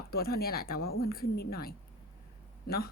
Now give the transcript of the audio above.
ตัวเท่านี้แหละ แต่ว่าอ้วนขึ้นนิดหน่อย เนาะ